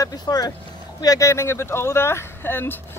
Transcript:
Before, we are getting a bit older and